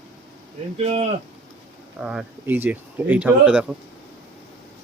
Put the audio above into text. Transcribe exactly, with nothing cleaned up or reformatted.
আর এই যে এই ঠাকুরটা দেখো।